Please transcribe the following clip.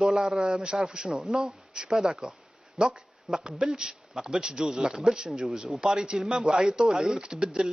دولار مش عارف شنو. Non، je suis pas d'accord، donc ما قبلتش. ما قبلتش تجوزو. ما قبلتش نجوزو. و paraît-il même وعيطوا لي. قالوا لك تبدل.